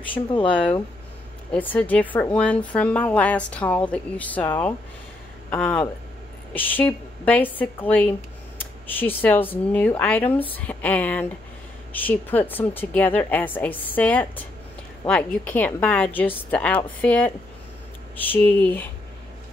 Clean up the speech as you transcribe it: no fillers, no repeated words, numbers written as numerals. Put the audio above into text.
Below. It's a different one from my last haul that you saw. She sells new items and she puts them together as a set. Like, you can't buy just the outfit. She